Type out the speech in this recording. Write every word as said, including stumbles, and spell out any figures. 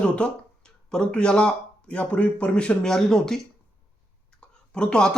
होतं, परंतु याला यापूर्वी परमिशन मिळाली नव्हती. परंतु आता.